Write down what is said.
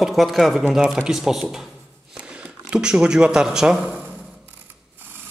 Podkładka wyglądała w taki sposób. Tu przychodziła tarcza.